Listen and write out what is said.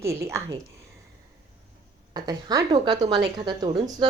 केली आहे. आता हा ढोकळा तुम्हाला एखादा तोडून सुद्धा.